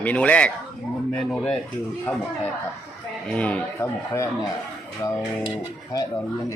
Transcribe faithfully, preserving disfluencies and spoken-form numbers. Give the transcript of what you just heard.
เมนูแรก เมนูแรกคือข้าวหมกแพะครับ อืม ข้าวหมกแพะเนี่ยเราแพะเราเลี้ยง